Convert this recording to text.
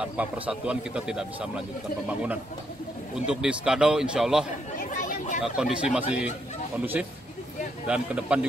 Tanpa persatuan kita tidak bisa melanjutkan pembangunan. Untuk di Sekadau insya Allah kondisi masih kondusif dan ke depan juga.